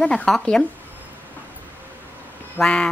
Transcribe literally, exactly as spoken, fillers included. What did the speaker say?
Rất là khó kiếm. Và.